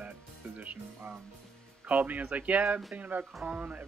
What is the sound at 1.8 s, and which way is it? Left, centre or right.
Speech, right.